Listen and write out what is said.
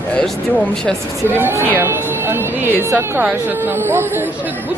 Ждем сейчас в Теремке. Андрей закажет нам покушать.